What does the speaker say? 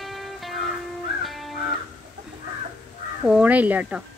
പോണില്ല കേട്ടോ.